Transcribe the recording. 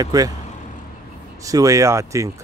Mek wi see weh yuh a think.